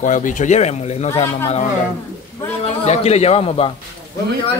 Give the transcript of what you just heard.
Coge, bicho, llevémosle, no sea mala onda. De aquí le llevamos, va.